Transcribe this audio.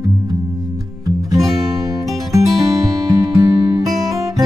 (no speech)